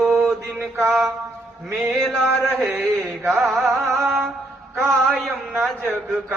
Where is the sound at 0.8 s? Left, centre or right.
Right.